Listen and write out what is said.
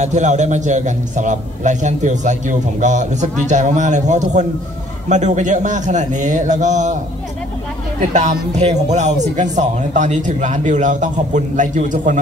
ที่เราได้มาเจอกันสำหรับ LYKN Feels Like You ผมก็รู้สึกดีใจมาก ๆ เลย เพราะว่าทุกคนมาดูกันเยอะมากขนาดนี้ แล้วก็ ติดตามเพลงของพวกเราซิงเกิล2ตอนนี้ถึงล้านวิวแล้วต้องขอบคุณ Like You ทุกคน.